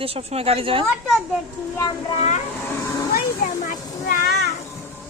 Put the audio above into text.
সবসময় গাড়ি যায়। অটো দেখি আমরা, ওই যে মাত্রা।